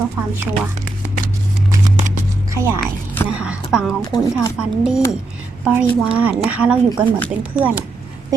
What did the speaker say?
อความชัวร์ ขยายนะคะ ฝั่งของคุณค่ะฟันดี้บริวารนะคะ เราอยู่กันเหมือนเป็นเพื่อน